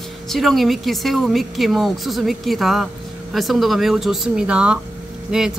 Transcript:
지렁이 미끼, 새우 미끼, 뭐 옥수수 미끼 다 활성도가 매우 좋습니다. 네.